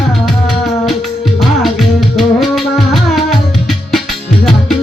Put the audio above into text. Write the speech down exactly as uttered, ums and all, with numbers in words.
আগে তোমায়।